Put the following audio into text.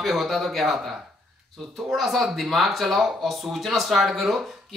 पे होता तो क्या होता। सो थोड़ा सा दिमाग चलाओ और सोचना स्टार्ट करो कि।